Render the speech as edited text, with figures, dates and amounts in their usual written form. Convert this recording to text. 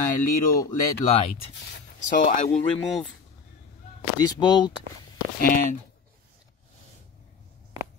Little LED light. So I will remove this bolt and